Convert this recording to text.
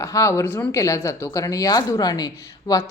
हा आवर्जून केला जातो, कारण या धुराने.